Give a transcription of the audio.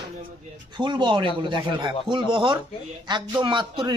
ফুল বহর এগুলো দেখেন ভাই, ফুল বহর একদম মাত্র।